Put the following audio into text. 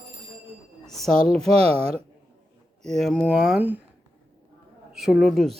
Sulphur M1 16 dose.